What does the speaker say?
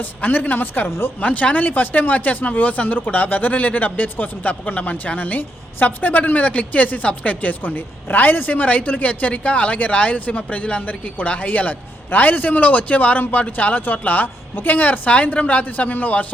అందరికీ నమస్కారములు. మన ఛానల్ని first time watch చేస్తున్న వ్యూవర్స్ అందరూ కూడా weather related updates కోసం తప్పకుండా మన ఛానల్ని సబ్స్క్రైబ్ బటన్ మీద క్లిక్ చేసి సబ్స్క్రైబ్ చేసుకోండి. రాయలసీమ రైతులకి హెచ్చరిక, అలాగే రాయలసీమ ప్రజలందరికీ కూడా హై అలర్ట్. రాయలసీమలో వచ్చే వారం పాటు చాలా చోట్ల ముఖ్యంగా సాయంత్రం రాత్రి సమయంలో వర్షాలు.